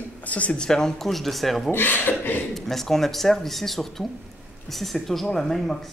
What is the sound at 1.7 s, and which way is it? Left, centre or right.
Speech, left.